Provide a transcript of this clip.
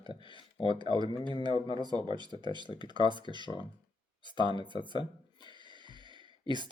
От, але мені неодноразово, бачите, теж йшли підказки, що станеться це. І